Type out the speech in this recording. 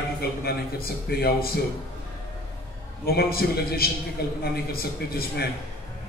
की कल्पना नहीं कर सकते या उस रोमन सिविलाइजेशन की कल्पना नहीं कर सकते जिसमें।